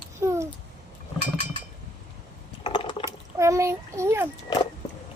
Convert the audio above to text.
Ramen enough.